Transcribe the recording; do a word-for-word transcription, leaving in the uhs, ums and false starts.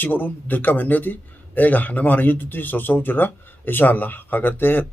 Godhuun dirqama inneeti. Egaa nama kana jidduutti sossoo'u jirra. Inshaallah hagartee.